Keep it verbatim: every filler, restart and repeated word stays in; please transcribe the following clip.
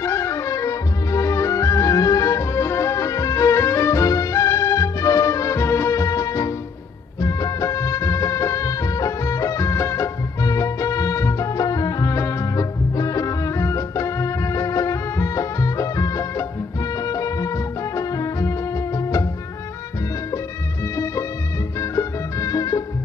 (no speech)